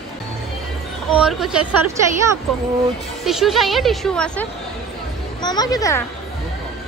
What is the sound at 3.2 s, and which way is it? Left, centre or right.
A woman's voice, centre.